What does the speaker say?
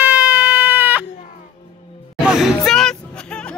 Sus!